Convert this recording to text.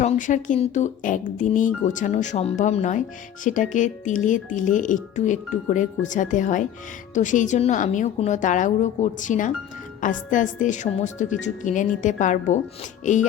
সংসার কিন্তু একদিনেই গোছানো সম্ভব নয়, সেটাকে তিলে তিলে একটু একটু করে গোছাতে হয়। তো সেই জন্য আমিও কোনো তাড়াহুড়ো করছি না, আস্তে আস্তে সমস্ত কিছু কিনে নিতে পারবো। এই।